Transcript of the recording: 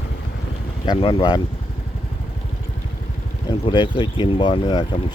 จันหวานๆ แม่นผู้ใดเคยกินบ่เนื้อ